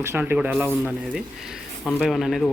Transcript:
Functionality కూడా ఎలా ఉందనేది one by one అనేది.